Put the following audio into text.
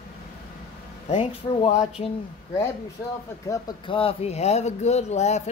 Thanks for watching. Grab yourself a cup of coffee. Have a good laugh.